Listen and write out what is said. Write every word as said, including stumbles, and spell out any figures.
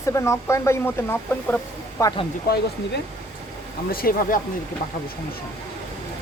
হোয়াটসঅ্যাপে নক করেন বা ইমোতে নক করেন করে পাঠান যে কয় গজ নেবেন, আমরা সেইভাবে আপনাদেরকে পাঠাবো, সমস্যা নেই।